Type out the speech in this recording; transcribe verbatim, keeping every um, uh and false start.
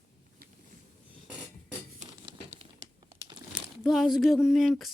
Bazı görünmeyen kısımlar.